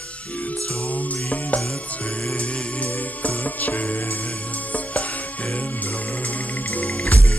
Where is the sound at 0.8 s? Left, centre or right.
Left.